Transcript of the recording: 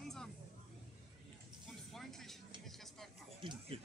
Und freundlich mit Respekt machen.